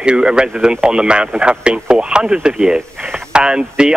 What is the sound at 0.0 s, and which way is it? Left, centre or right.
Speech, centre.